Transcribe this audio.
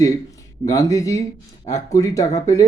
গান্ধীজি 1 কোটি টাকা পেলে।